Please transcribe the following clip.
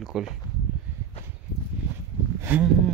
बिल्कुल।